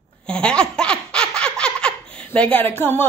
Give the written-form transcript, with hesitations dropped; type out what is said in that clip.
They gotta come up.